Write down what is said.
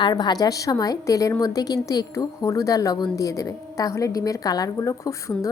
আর ভাজার সময় তেলের মধ্যে কিন্তু একটু হলুদ আর লবণ দিয়ে দেবে, তাহলে ডিমের কালারগুলো খুব সুন্দর।